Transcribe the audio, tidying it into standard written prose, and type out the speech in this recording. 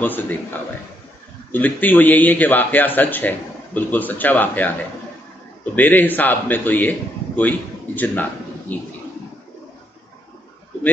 से देखा हुआ है। तो लिखती वो यही है कि वाक़या सच है, बिल्कुल सच्चा वाक़या है। तो मेरे हिसाब में तो ये कोई जिन्नात नहीं थी। तो।